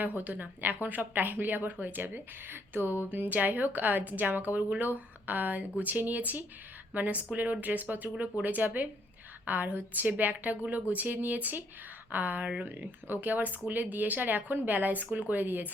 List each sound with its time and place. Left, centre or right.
0.0 s a woman's voice: right